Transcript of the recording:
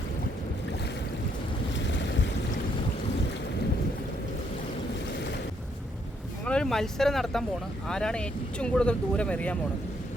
ഞങ്ങളൊരു മത്സരം നടത്താൻ പോണ്. ആരാണ് ഏറ്റവും കൂടുതൽ ദൂരം എറിയാൻ പോണത്.